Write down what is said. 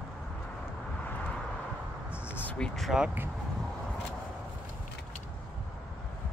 This is a sweet truck.